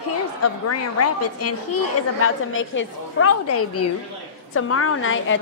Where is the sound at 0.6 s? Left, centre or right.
Left.